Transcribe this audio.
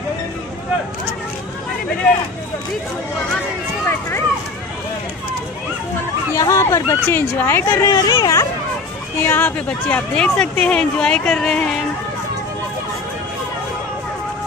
यहाँ पर बच्चे एंजॉय कर रहे हैं। अरे यार, यहाँ पे बच्चे आप देख सकते हैं एंजॉय कर रहे हैं।